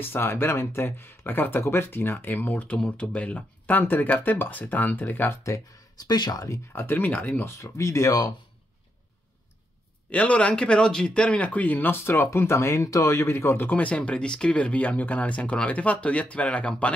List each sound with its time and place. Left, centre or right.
0.0 s speech: left
6.0 s speech: left
6.5 s speech: left
7.4 s speech: left
10.0 s speech: left
13.3 s speech: left
13.7 s speech: left